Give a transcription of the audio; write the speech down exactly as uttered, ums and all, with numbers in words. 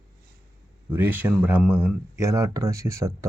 Eurasian ब्राह्मण याला अठराशे सत्तावन्न.